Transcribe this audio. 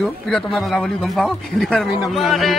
প্ৰিয়তমা দাদা বুলি গম পাওঁ, কিন্তু আমি নাম নাজানো।